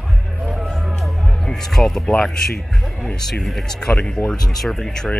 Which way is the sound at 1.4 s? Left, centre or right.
Centre.